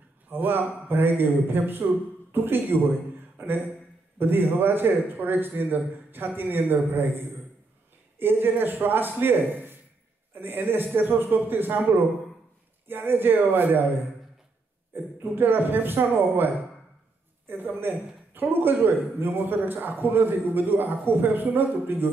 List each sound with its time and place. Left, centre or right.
0.3 s a man's voice: right
15.1 s a man's voice: right
17.5 s a man's voice: right